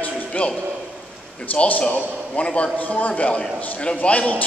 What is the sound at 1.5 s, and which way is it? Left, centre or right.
A man's voice, left.